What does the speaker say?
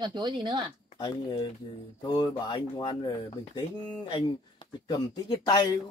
Còn chối gì nữa à? Anh thôi bảo anh công an bình tĩnh, anh cầm tí cái tay.